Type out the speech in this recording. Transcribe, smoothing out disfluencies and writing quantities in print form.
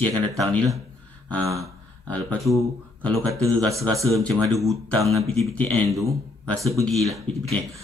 Akan datang ni lah. Lepas tu kalau kata rasa-rasa macam ada hutang dengan PTPTN tu, rasa pergilah PTPTN.